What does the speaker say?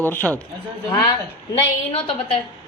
વરસાદ. હા, નહીં, એ નહોતો બતાવે.